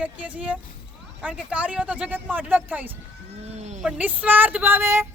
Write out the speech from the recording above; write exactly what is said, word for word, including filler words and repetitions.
શકીએ છીએ, કારણ કે કાર્યો તો જગતમાં અઢળક થાય છે, પણ નિસ્વાર્થ ભાવે.